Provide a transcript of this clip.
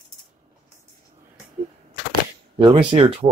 Yeah, let me see your